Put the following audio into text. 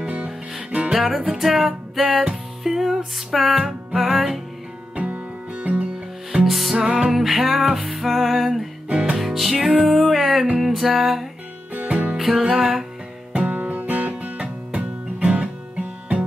And out of the doubt that fills my mind, I somehow find that you and I collide.